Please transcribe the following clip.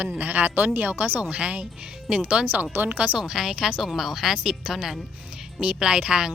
นะคะ ต้นเดียวก็ส่งให้ 1 ต้น 2 ต้นก็ส่งให้ค่าส่งเหมา 50 เท่านั้น มีปลายทาง